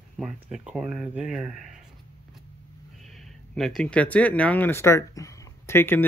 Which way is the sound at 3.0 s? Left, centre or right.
Centre.